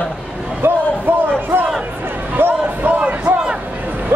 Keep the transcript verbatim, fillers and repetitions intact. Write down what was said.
Vote for Trump! Vote for Trump!